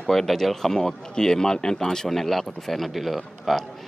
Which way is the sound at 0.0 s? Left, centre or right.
Centre.